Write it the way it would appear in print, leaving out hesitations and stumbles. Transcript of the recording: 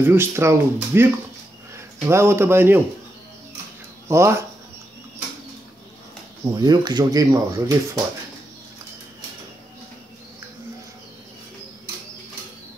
Viu? Estrala o bico. Vai outra, baianinho. Ó. Bom, eu que joguei mal, joguei fora.